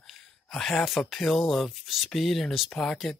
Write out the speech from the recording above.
a half a pill of speed in his pocket.